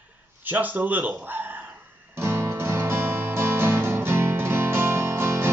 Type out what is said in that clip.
Just a little.